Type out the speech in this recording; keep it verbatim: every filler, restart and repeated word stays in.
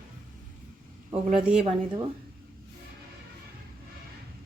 ওগুলো দিয়ে বানিয়ে দেবো।